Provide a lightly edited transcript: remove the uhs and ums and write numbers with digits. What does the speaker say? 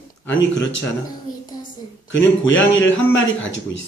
아니, 그렇지 않아. No, he doesn't. 그는 고양이를 한 마리 가지고 있어.